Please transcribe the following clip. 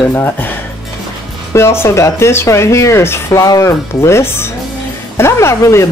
Or not. We also got this right here is Flower Bliss. And I'm not really a